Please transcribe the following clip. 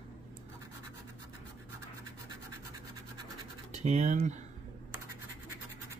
10.